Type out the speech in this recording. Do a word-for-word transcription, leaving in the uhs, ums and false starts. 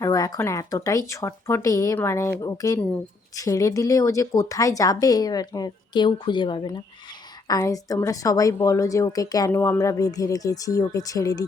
আর ও এখন এতটাই ছটফটে, মানে ওকে ছেড়ে দিলে ও যে কোথায় যাবে মানে কেউ খুঁজে পাবে না। আর তোমরা সবাই বলো যে ওকে কেন আমরা বেঁধে রেখেছি, ওকে ছেড়ে দিচ্ছি।